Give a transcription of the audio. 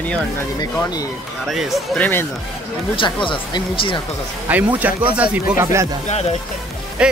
Venido en AnimeCon y la verdad que es tremendo. Hay muchas cosas, hay muchísimas cosas. Hay muchas cosas y poca plata. Claro.